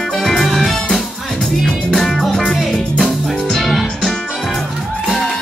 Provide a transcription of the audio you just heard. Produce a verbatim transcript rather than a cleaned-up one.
Два, один, окей. Спасибо.